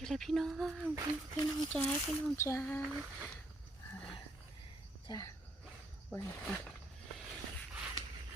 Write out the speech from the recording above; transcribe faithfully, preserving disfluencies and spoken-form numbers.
เลยพี่น้องพี่น้องพี่น้องจ้าพี่น้องจ้า จ้า โอ้ย